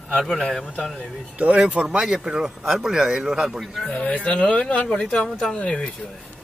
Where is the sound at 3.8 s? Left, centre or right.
Left.